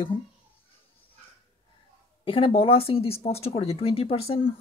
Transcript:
দেখুন, এখানে বলা আছে কিন্তু স্পষ্ট করে যে 20%